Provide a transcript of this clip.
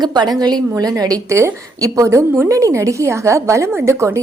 படங்களின் மூலம் நடித்து இப்போது முன்னணி நடிகையாக வலம் வந்து கொண்டு.